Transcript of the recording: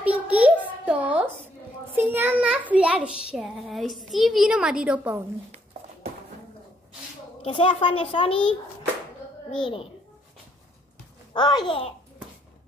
Pinkies 2 se llama Fluttershy. Sí vino My Little Pony. Que sea fan de Sonic, mire. Oye.